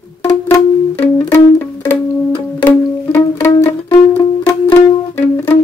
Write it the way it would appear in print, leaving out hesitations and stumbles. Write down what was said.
(no speech)